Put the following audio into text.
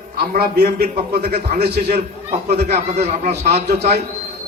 আমরা বিএনপির পক্ষ থেকে, ধানের শীষের পক্ষ থেকে আপনার সাহায্য চাই।